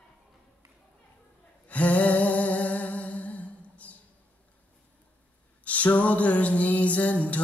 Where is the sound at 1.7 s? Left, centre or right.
Left.